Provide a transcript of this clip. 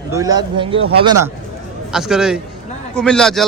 2 লাখ ভেঙে হবে না। আজকের এই কুমিল্লা জেলা।